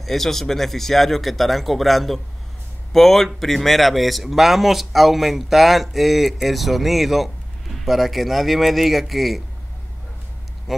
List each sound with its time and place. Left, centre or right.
0.0 s a man's voice: centre